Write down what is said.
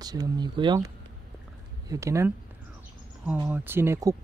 점이고요. 여기는 진해.